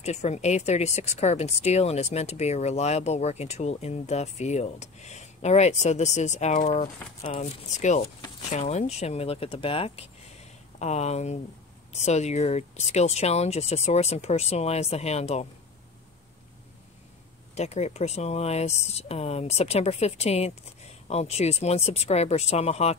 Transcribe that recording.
From A36 carbon steel and is meant to be a reliable working tool in the field. All right, so this is our skill challenge, and we look at the back. So your skills challenge is to source and personalize the handle. Decorate, personalized. September 15th, I'll choose one subscriber's tomahawk.